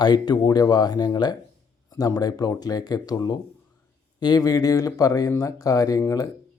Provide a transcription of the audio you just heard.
Height കൂടിയ വാഹനങ്ങളെ നമ്മുടെ ഈ പ്ലോട്ടിലേക്ക് എത്തുള്ളൂ. ഈ വീഡിയോയിൽ പറയുന്ന കാര്യങ്ങൾ.